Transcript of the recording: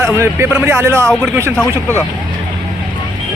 पेपरमध्ये आलेला अवघड क्वेश्चन सांगू शकतो का?